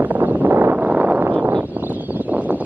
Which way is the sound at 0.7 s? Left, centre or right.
Right.